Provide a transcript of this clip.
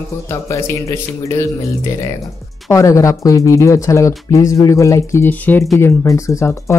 को, तो आपको ऐसे इंटरेस्टिंग वीडियोस मिलते रहेगा। और अगर आपको ये वीडियो अच्छा लगा तो प्लीज़ वीडियो को लाइक कीजिए, शेयर कीजिए अपने फ्रेंड्स के साथ। और